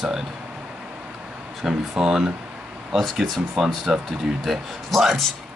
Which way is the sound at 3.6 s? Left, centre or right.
Centre.